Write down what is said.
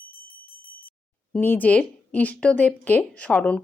নিজের ইষ্টদেবকে স্মরণ।